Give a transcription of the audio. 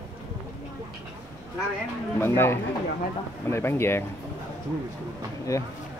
Bên đây bán vàng. Yeah.